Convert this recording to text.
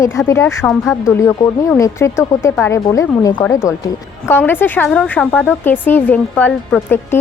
মেধাবীরা সম্ভব দলীয় কর্মী ও নেতৃত্ব হতে পারে বলে মনে করে দলটি। কংগ্রেসের সাধারণ সম্পাদক কেসি ভেঙ্কপাল প্রত্যেকটি